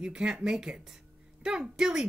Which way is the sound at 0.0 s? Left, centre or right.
Centre.